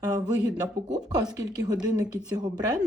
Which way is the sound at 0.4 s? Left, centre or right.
Centre.